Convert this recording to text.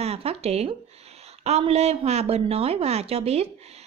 Phát triển. Ông Lê Hòa Bình nói và cho biết.